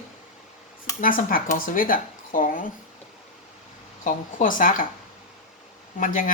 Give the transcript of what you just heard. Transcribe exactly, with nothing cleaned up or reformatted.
หน้าสัมผัสของสวิตช์อ่ะของ ของขั้วซักอ่ะ มันยังไง